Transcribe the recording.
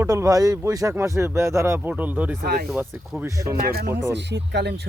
পটল ভাই, এই বৈশাখ মাসে বেধারা পটল ধরেছে দেখতে পাচ্ছি, খুবই সুন্দর পটল। শীতকালীন।